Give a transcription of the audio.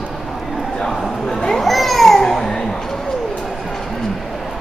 加1000块钱一码。嗯。